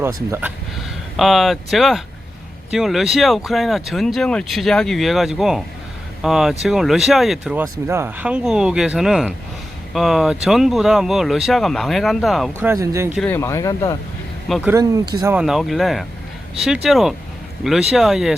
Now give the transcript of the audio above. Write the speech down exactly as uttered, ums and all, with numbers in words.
왔습니다. 아, 제가 지금 러시아 우크라이나 전쟁을 취재하기 위해 가지고 어, 지금 러시아에 들어왔습니다. 한국에서는 어, 전부 다 뭐 러시아가 망해간다, 우크라이나 전쟁이 길어져 망해간다, 뭐 그런 기사만 나오길래 실제로 러시아의